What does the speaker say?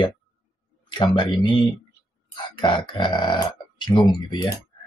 Gambar ini agak-agak bingung gitu ya.